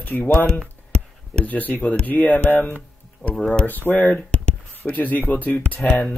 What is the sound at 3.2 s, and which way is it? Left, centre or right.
Speech, left.